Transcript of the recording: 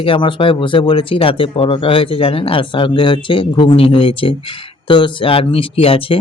আমরা সবাই বসে পড়েছি, রাতে পরোটা হয়েছে জানেন, আর সঙ্গে হচ্ছে ঘুগনি হয়েছে, তো আর মিষ্টি আছে।